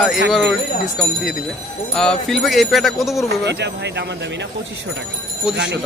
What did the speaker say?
এবারও ডিসকাউন্ট দিয়ে দিবে। ফিলব্যাক এই পেয়ারটা কত পড়বে ভাই? এটা ভাই দামাদামি না, 2500 টাকা। 2500।